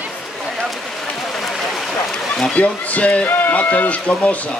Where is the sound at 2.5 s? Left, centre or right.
Left.